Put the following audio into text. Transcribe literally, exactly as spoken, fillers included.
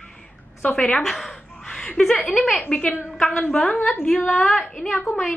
So very apa? Ini bikin kangen banget, gila. Ini aku main.